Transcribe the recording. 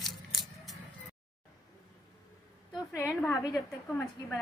तो फ्रेंड भाभी जब तक को मछली बना।